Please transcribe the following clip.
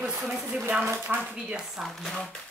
Questo mese seguiranno tanti video assaggio.